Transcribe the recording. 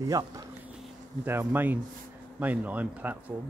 The up and down main line platform.